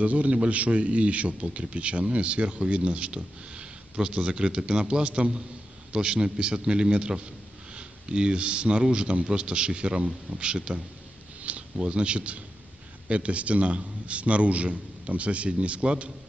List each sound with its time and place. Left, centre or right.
0.0 s a man's voice: right